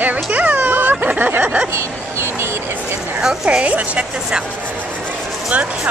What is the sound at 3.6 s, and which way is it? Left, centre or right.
Speech, right.